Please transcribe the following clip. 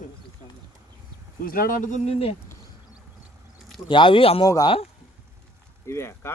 చూసినాడు అంటుంది నిన్నే. యావి అమోగా. ఇవే.